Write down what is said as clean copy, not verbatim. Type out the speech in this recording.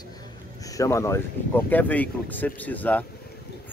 Chama nós aqui, qualquer veículo que você precisar.